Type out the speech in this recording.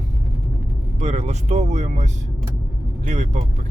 Перелаштовуємось. Лівий.